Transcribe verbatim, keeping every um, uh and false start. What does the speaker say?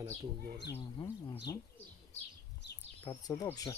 Tu u góry. Mhm, mhm. Bardzo dobrze.